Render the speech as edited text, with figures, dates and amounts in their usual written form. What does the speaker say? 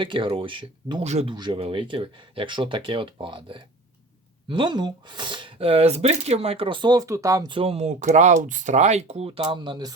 Гроші. Дуже-дуже великі, якщо таке от падає. Ну-ну. Збитків Microsoft там цьому CrowdStrike там нанесли.